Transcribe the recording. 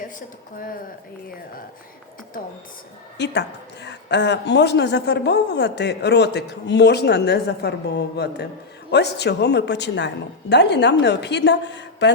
Все такое питомцы. І так, можна зафарбовувати ротик, можна не зафарбовувати. Ось з чого ми починаємо. Далі нам необхідна.